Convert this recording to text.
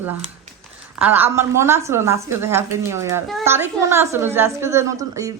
আর আমার মনে আসলো না আজকে যে happy new year, তারিখ মনে আসলো যে আজকে যে নতুন।